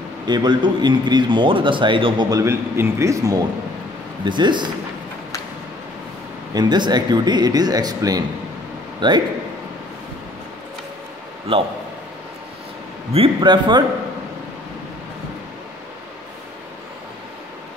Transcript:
able to increase more, the size of bubble will increase more. This is in this activity it is explained, right? Now we prefer